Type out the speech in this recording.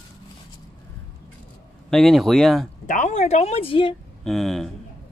没给你回呀？等会儿着么急。嗯。